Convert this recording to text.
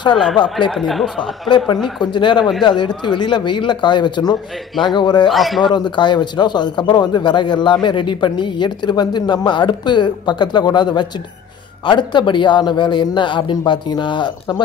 மசாலாவை அப்ளை பண்ணிடணும். So apply பண்ணி கொஞ்ச நேரம் வந்து அதை எடுத்து வெளியில் வெயிலில் காய வச்சிடணும். நாங்கள் ஒரு half an hour வந்து காய வச்சிட்டோம். ஸோ அதுக்கப்புறம் வந்து விறகு எல்லாமே ரெடி பண்ணி எடுத்துகிட்டு வந்து நம்ம அடுப்பு பக்கத்தில் கொண்டாந்து வச்சுட்டு அடுத்தபடியான வேலை என்ன அப்படின்னு பார்த்தீங்கன்னா, நம்ம